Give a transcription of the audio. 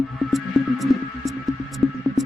(no speech)